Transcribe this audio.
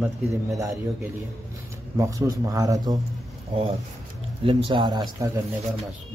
की ज़िम्मेदारियों के लिए मखसूस महारतों और इल्म से आरास्ता करने पर।